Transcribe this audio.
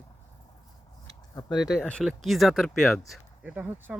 আপনার এটা আসলে কি জাতের পেঁয়াজ? এটা হচ্ছে।